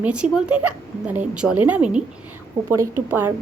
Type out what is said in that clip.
নেমেছি বলতে মানে জলে নামিনি, উপরে একটু।